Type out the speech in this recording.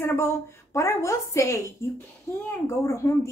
But I will say you can go to Home